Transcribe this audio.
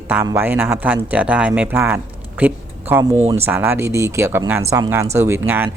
ตามไว้นะครับ ท่านจะได้ไม่พลาดคลิปข้อมูลสาระดีๆ เกี่ยวกับงานซ่อมงาน service งาน